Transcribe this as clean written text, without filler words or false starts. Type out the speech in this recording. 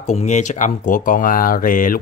Cùng nghe chất âm của con rề lúc.